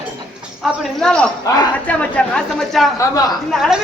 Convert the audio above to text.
அப்படி இருந்தாலும் மச்சான் மச்சான் ஆசை மச்சான். ஆமா. இந்த அழகு.